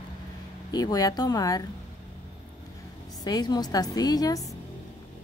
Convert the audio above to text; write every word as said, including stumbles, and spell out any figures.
Y voy a tomar seis mostacillas.